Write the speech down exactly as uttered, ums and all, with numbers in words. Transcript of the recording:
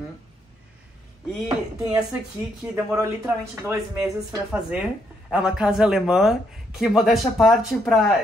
E tem essa aqui que demorou literalmente dois meses pra fazer. É uma casa alemã que, modéstia à parte, pra